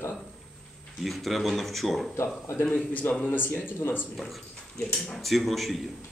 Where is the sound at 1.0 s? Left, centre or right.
Centre.